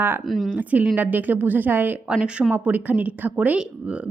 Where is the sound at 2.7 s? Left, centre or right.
Right.